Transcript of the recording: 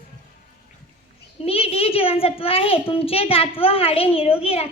मी D जीवनसत्व आहे. तुमचे दात व हाडे निरोगी राखते.